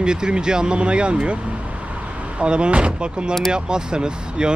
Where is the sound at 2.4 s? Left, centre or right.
Right.